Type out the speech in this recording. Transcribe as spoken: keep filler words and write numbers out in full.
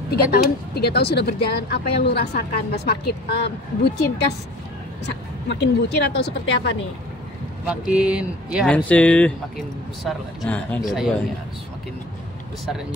Tiga tahun, tiga tahun sudah berjalan, apa yang lu rasakan, Mas? Makin um, bucin kas, makin bucin atau seperti apa nih? Makin ya harus makin, makin besar lah. Nah, kan sayangnya harus makin besar.